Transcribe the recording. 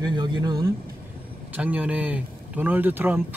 지금 여기는 작년에 도널드 트럼프.